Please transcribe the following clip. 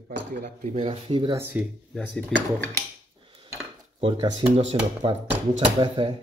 He partido las primeras fibras, sí, ya sí pico, porque así no se nos parte. Muchas veces.